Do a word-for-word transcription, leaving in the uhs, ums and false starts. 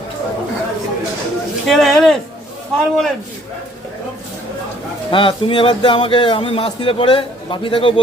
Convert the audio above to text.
এলে এলে আর বলেন। হ্যাঁ, তুমি এবার দে আমাকে, আমি মাছ নিলে পরে বাপি থেকেও।